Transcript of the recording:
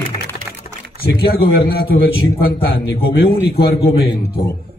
Se chi ha governato per 50 anni come unico argomento